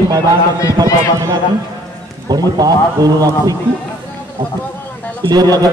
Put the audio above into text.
मैदान का कीपर का बड़ी पास गुरु राम सिंह की क्लियर लगा।